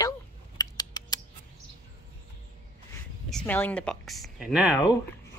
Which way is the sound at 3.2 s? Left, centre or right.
Centre.